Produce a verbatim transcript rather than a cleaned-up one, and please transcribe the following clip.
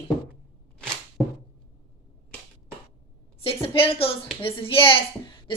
Six of Pentacles. This is yes.